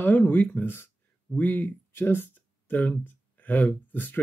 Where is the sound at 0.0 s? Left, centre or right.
Left.